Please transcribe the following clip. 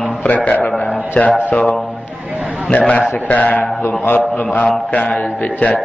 ព្រះករុណាម្ចាស់សូមនមស្ការលំអត់លំអោនកាយវិចា។